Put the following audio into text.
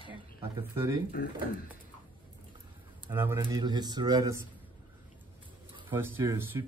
Like a 30. And I'm going to needle his serratus posterior.